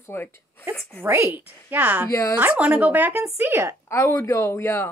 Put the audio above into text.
It's great. Yeah. Yeah, I want to go back and see it. I would go, yeah.